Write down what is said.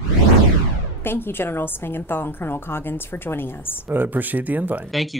Thank you, General Spangenthal and Colonel Coggins, for joining us. I appreciate the invite. Thank you.